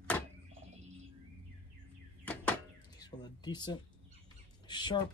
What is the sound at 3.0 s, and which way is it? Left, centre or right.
Speech, centre.